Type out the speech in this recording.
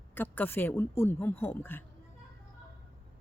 กับกาแฟอุ่นๆ หอมๆ ค่ะ